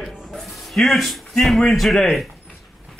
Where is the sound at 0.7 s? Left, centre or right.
Centre.